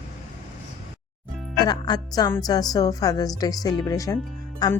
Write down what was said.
तर आजचं आमचं असं fathers day celebration.